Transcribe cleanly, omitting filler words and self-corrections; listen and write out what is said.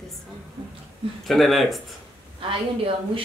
Twende next. Ah, hiyo ndio ya mwisho.